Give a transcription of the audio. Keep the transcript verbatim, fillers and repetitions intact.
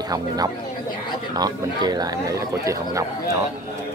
Hồng Ngọc. Đó, bên kia là em nghĩ là của chị Hồng Ngọc. Đó.